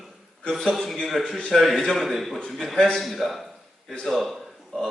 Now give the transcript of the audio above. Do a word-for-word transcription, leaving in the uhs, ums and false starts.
급속 충전기를 출시할 예정으로 되어 있고 준비를 하였습니다. 그래서.